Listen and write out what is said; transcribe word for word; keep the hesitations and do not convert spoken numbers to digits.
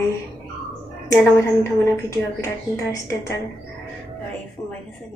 नायलांबाय था नोंथांमोना, भिडिअआ बिराद इन्टारेस्टेड जागोन। फंबाय गोसोनि।